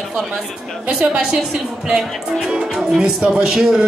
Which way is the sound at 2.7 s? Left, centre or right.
Centre.